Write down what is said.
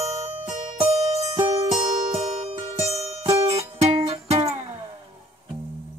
(no speech)